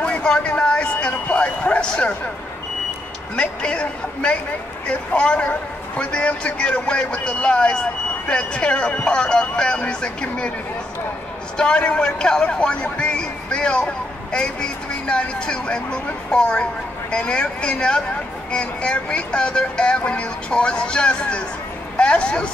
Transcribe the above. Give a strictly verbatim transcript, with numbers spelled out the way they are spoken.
We organize and apply pressure, make it, make it harder for them to get away with the lies that tear apart our families and communities. Starting with California B Bill A B three ninety-two and moving forward and in, in, up in every other Avenue towards justice. As you